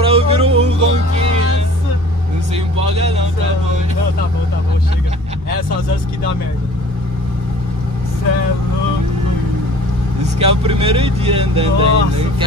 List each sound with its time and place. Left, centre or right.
0.0 s music: centre
2.5 s vehicle: centre
10.4 s speech: centre